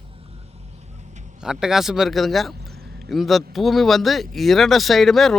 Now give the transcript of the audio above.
அட்டகாசமாக இருக்குதுங்க. இந்த பூமி வந்து இரண்டு சைடுமே.